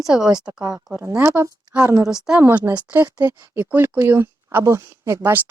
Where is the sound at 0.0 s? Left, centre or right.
Centre.